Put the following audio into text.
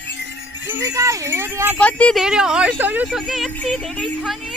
यहाँ कति धेरै हर्सहरू छ कि, यति धेरै छ नि।